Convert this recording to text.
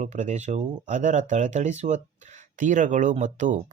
ಪ್ರದೇಶವು ಅದರ ಥಳಥಳಿಸುವ ತೀರಗಳು ಮತ್ತು.